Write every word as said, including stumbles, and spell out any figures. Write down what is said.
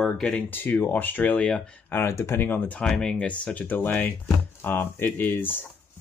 Getting to Australia. I don't know, depending on the timing, it's such a delay. Um, it is.